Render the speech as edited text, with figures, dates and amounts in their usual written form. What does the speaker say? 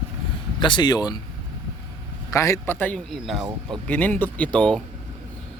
Kasi yon, kahit patay yung ilaw, pag pinindot ito,